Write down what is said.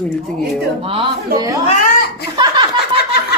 1등이에요. 아, 그래요?